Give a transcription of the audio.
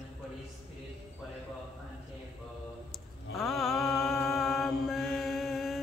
Holy Spirit forever and ever. Amen.